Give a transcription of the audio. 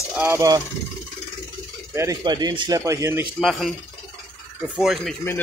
Aber werde ich bei dem Schlepper hier nicht machen, bevor ich nicht mindestens